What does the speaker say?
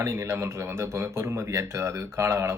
நிலம்ன்றது வந்து எப்பவுமே பெறுமதியற்றது, அது காலகாலம்.